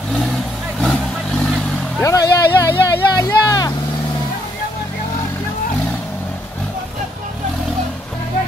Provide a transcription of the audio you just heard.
Ya, ya, ya, ya, ya, ya.